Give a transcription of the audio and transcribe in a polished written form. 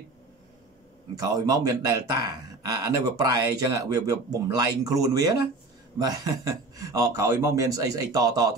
ក្រោយមកមាន Delta អានេះវាប្រែអញ្ចឹងវាបំលែងខ្លួនវាណាបាទ។ អក្រោយមកមានស្អីស្អីតត។